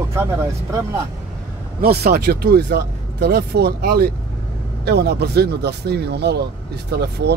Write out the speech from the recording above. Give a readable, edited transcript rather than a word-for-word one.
Kamera je spremna, nosač je tu i za telefon, ali evo na brzinu da snimimo malo iz telefona.